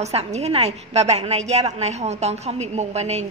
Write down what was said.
Sậm như thế này và bạn này da bạn này hoàn toàn không bị mụn và nền.